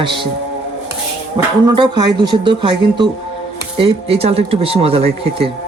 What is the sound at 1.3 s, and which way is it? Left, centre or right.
A man's voice, centre.